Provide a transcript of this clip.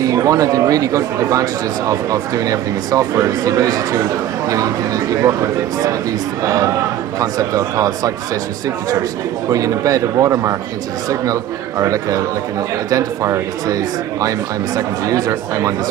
One of the really good advantages of doing everything in software is the ability to, you work with these concept called cyclization signatures, where you embed a watermark into the signal, or like an identifier that says I'm a secondary user, I'm on this.